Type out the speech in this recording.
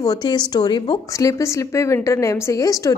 वो थी story book Sleepy Sleepy Winter name से ये स्टोरी।